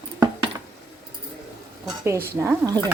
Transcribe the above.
పప్పు వేసిన ఆల్రెడీ.